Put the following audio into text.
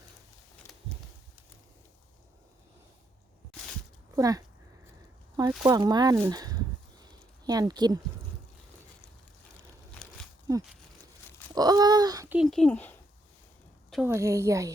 พู้นนะ ฮอยกวางมาแฮ่นกิน โอ้ กิ้งกิ้ง ช่อใหญ่ๆ